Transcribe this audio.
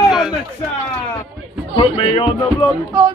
Put me on the block.